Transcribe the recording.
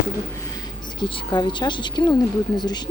Такі цікаві чашечки, ну, вони будуть незручні.